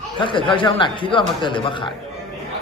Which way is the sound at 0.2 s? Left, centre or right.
Centre.